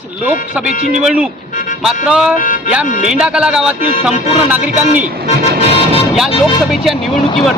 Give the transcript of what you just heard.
लोकसभेची निवडणूक, मात्र या मेंढाकला गावातील संपूर्ण नागरिकांनी या लोकसभेच्या निवडणुकीवर.